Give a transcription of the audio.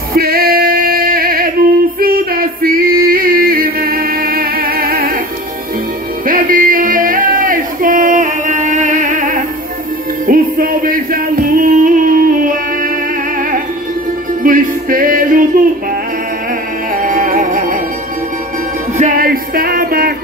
Prenúncio da sina da minha escola, o sol beija a lua no espelho do mar. Já está marcado.